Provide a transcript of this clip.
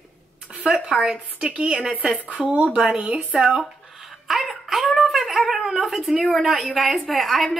Foot part, it's sticky, and it says Cool Bunny. So I don't know if I've ever, I don't know if it's new or not, you guys, but I've